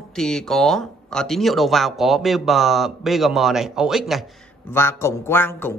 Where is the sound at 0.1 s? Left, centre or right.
Centre.